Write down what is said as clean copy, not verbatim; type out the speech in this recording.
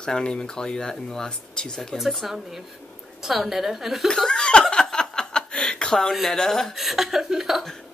Clown name and call you that in the last 2 seconds. What's a clown name? Clownetta? I don't know. Clownetta? I don't know.